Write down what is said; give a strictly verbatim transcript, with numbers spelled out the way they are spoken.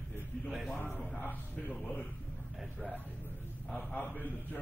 If you don't like me, I still love you. That's right. I've, I've been to church.